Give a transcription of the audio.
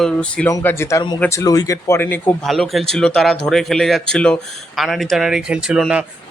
শ্রীলঙ্কা জেতার মুখে ছিল, উইকেট পড়েনি, খুব ভালো খেলছিল তারা, ধরে খেলে যাচ্ছিলো, আনাড়ি তানাড়ি খেলছিল না।